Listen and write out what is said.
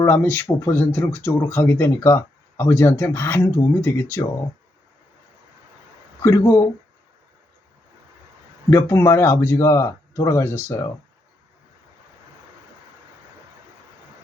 하면 15%는 그쪽으로 가게 되니까 아버지한테 많은 도움이 되겠죠. 그리고 몇 분 만에 아버지가 돌아가셨어요.